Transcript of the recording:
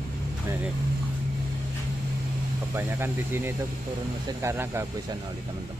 Nah, ini kebanyakan di sini itu turun mesin karena kehabisan oli teman-teman.